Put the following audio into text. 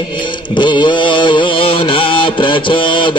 धियो यो न प्रचोदयात्।